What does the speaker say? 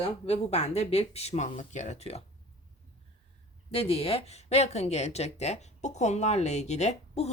Ve bu bende bir pişmanlık yaratıyor dediği ve yakın gelecekte bu konularla ilgili bu